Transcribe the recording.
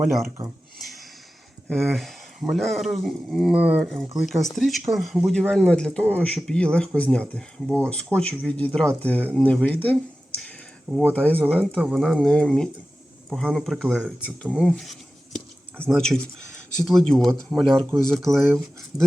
Малярка. Малярна клейка стрічка будівельна для того, щоб її легко зняти, бо скотч відідрати не вийде. Вот, а ізолента вона не погано приклеюється. Тому, значить, світлодіод маляркою заклеїв.